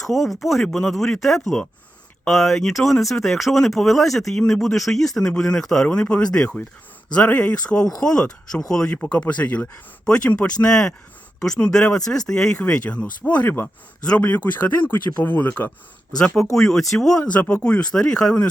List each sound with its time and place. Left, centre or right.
0.0 s speech: centre
4.4 s speech: centre
4.6 s speech: centre; by 15.7 s left
16.1 s speech: centre
17.3 s speech: centre